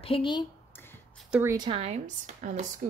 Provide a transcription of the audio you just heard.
Piggy 3 times on the scoot.